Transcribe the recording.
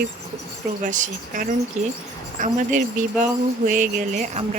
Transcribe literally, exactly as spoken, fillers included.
প্রবাসী। কারণ কি, আমাদের বিবাহ হয়ে গেলে আমরা।